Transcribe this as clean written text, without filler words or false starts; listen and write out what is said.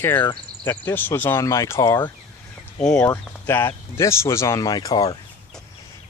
Care that this was on my car or that this was on my car.